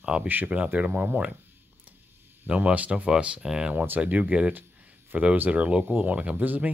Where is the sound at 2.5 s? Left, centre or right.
Right.